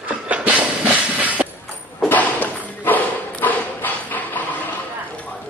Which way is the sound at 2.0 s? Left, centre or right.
Left.